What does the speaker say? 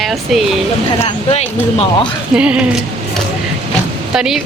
แล้วสิ เติมพลังด้วยมือหมอ ตอนนี้